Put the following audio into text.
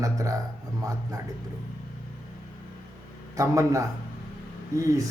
ಹತ್ರ ಮಾತನಾಡಿದರು. ತಮ್ಮನ್ನು ಈ.